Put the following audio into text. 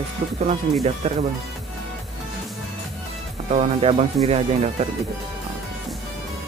Facebook itu langsung didaftar ke Bang? Atau nanti abang sendiri aja yang daftar gitu?